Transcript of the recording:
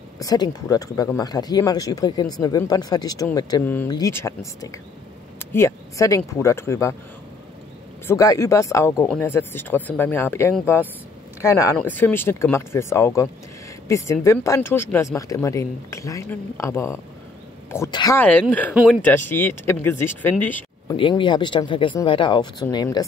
Setting Puder drüber gemacht hat. Hier mache ich übrigens eine Wimpernverdichtung mit dem Lidschattenstick. Hier, Setting Puder drüber. Sogar übers Auge und er setzt sich trotzdem bei mir ab. Irgendwas, keine Ahnung, ist für mich nicht gemacht fürs Auge. Bisschen Wimperntuschen, das macht immer den kleinen, aber brutalen Unterschied im Gesicht, finde ich. Und irgendwie habe ich dann vergessen, weiter aufzunehmen.